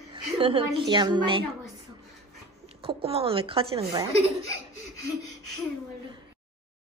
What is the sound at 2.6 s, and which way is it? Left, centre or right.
A woman's voice, right.